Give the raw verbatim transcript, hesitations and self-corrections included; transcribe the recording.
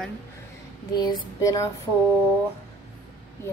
These Beneful, you